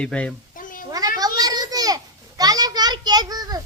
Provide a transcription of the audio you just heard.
ભાઈ એમ. મને ખબર હતી, કાલે સર કીધું હતું.